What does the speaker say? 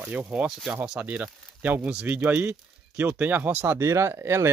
Eu roço, tenho a roçadeira, tem alguns vídeos aí que eu tenho a roçadeira elétrica.